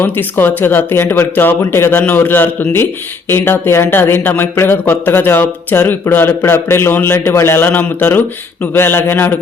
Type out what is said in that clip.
తీసుకోవచ్చు కదా అత్తయ్య అంటే వాడికి జాబ్ ఉంటే కదా అని నోరు జారుతుంది. ఏంటి అత్తయ్య అంటే అదేంటమ్మా ఇప్పుడే కదా కొత్తగా జాబ్ ఇచ్చారు, ఇప్పుడు వాళ్ళు అప్పుడే లోన్లు అంటే వాళ్ళు ఎలా నమ్ముతారు, నువ్వే ఎలాగైనా అడుగు.